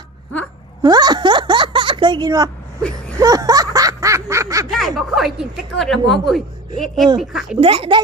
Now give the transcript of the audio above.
ฮะ เคยกินบ่ ได้บ่ค่อยกินแต่เกิดละหมอเอ้ยเอ็ดไปขาย ได้